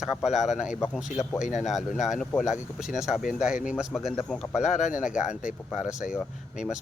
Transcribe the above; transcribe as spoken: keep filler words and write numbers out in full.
Sa kapalaran ng iba kung sila po ay nanalo na. Ano po, lagi ko po sinasabi yan dahil may mas maganda pong kapalaran na nag-aantay po para sa iyo. May mas